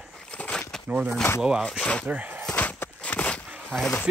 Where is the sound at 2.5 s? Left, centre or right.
Left.